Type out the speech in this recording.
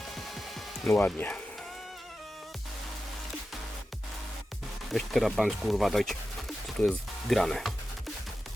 No ładnie. Weź teraz pan kurwa dojść, co tu jest grane.